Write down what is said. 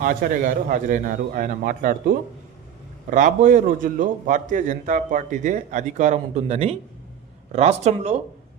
ఆచార్య గారు హాజరైనారు. ఆయన మాట్లాడుతూ రాబోయే రోజుల్లో భారతీయ జనతా పార్టీదే అధికారం ఉంటుందని, రాష్ట్రంలో